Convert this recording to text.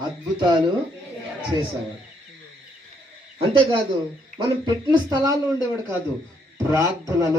అద్భుతాలు చేసేవాడు. అంతేకాదు, మనం పెట్టిన స్థలాల్లో ఉండేవాడు కాదు, ప్రార్థనలో.